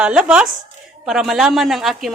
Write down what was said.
Labas para malaman ng aking